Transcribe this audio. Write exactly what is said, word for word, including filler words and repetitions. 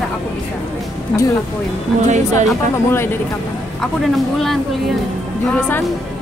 Aku bisa. Aku lakuin. Jurusan Mulai dari apa, Mbak? Mulai dari kapan? Aku udah enam bulan kuliah. Jurusan?